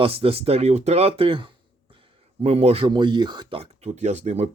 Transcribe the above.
Власне, старі втрати. Ми можемо їх. Так, тут я з ними.